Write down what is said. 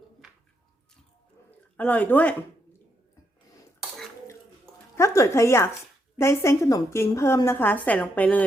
อร่อยด้วย ถ้าเกิดใครอยากได้เส้นขนมจีนเพิ่มนะคะ ใส่ลงไปเลย